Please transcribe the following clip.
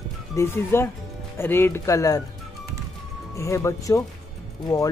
This is a red colour. यह है बच्चों।